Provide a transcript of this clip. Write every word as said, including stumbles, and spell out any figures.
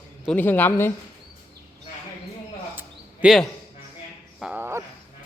ตัวนี้คืองามนี่ เตี้ย ป๊าด